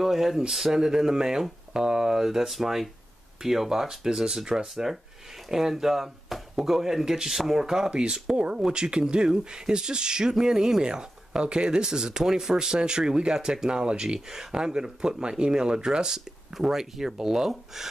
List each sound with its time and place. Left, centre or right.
0.0 s speech: centre
0.8 s speech: centre
7.9 s speech: right; by 17.8 s centre